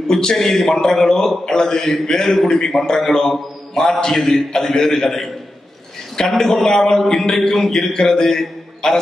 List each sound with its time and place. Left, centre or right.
0.1 s a man's voice: left